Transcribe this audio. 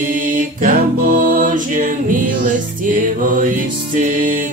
Велика Божья милость Его истина.